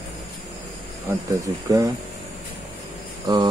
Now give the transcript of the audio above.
Ada juga.